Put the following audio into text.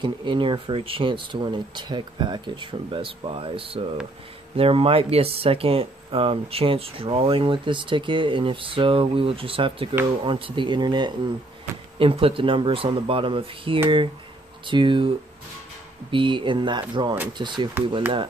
Can enter for a chance to win a tech package from Best Buy. So there might be a second chance drawing with this ticket, and if so, we will just have to go onto the internet and input the numbers on the bottom of here to be in that drawing to see if we win that.